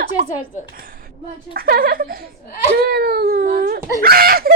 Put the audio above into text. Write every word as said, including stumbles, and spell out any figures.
Kəsərsən. Mən kəsmirəm. Gəl oğlum.